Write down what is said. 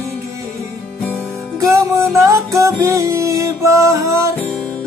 गम ना कभी बाहर।